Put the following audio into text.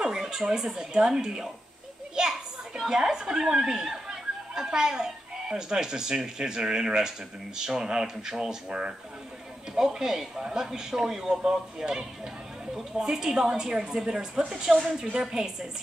Career choice is a done deal. Yes. Yes? What do you want to be? A pilot. It's nice to see the kids that are interested in showing how the controls work. Okay, let me show you about the aeroplane. 50 volunteer exhibitors put the children through their paces.